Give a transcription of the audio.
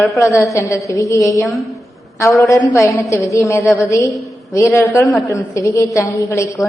கல்பலதா சென்ற சிவிகையையும் அவளுடன் பயணித்த விஜயமேதாபதி வீரர்கள் மற்றும் சிவிகை தாங்கிகளை.